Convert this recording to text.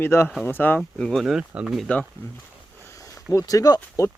항상 응원을 합니다. 뭐 제가.